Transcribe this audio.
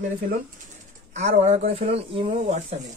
মেরে ফেলুন আর অর্ডার করে ফেলুন ইমো হোয়াটসঅ্যাপে।